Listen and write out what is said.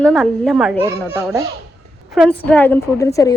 ഇന്ന് നല്ല മഴയായിരുന്നു കേട്ടോ അവിടെ. ഫ്രണ്ട്സ്, ഡ്രാഗൺ ഫ്രൂട്ടിന് ചെറിയ